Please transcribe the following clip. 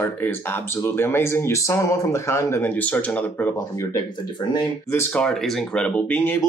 Is absolutely amazing. You summon one from the hand and then you search another Predaplant from your deck with a different name. This card is incredible. Being able